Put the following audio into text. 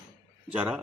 যারা।